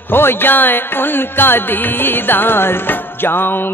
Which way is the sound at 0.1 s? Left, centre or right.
Left.